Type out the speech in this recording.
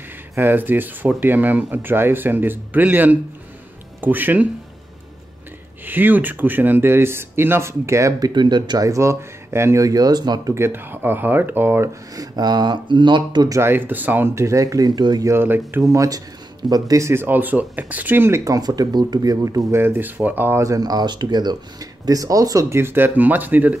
Has this 40 mm drives and this brilliant cushion, huge cushion, and there is enough gap between the driver and your ears not to get hurt or not to drive the sound directly into your ear like too much. But this is also extremely comfortable to be able to wear this for hours and hours together. This also gives that much needed